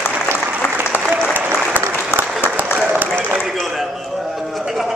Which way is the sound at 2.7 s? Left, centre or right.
Right.